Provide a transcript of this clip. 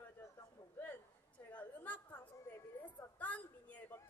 보여드렸던 곡은 저희가 음악 방송 데뷔를 했었던 미니 앨범.